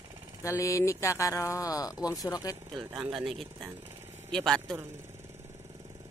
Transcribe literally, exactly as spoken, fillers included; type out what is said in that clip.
Kali nikah karo wong Surokidul tanggane kita. Ya batur.